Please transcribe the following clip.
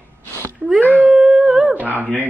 Woo! Wow, you know.